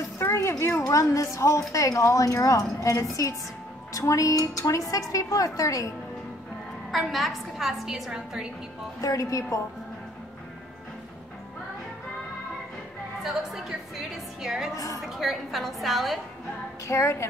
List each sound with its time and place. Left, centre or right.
0.2 s a sound: left
0.8 s a woman's voice: left
6.9 s a woman's voice: centre
9.0 s a woman's voice: left
13.2 s a woman's voice: centre
16.8 s a woman's voice: left